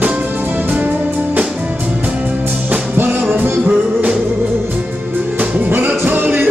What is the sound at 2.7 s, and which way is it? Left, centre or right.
Music, right.